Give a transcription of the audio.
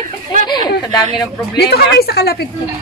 Sa dami ng problema. Dito kami sa kalapit.